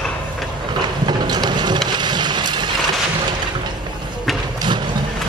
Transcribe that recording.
(no speech)